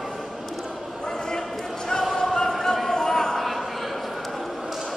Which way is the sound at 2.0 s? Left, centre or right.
Centre.